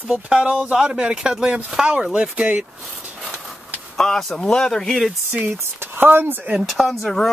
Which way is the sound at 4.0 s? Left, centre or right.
Centre.